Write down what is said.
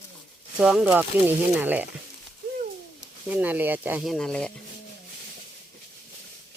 สองดอกอยู่นี่เห็นน่ะแหละ เห็นน่ะแหละจ้ะเห็นน่ะแหละ